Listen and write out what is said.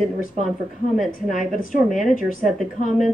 Didn't respond for comment tonight, but a store manager said the comments.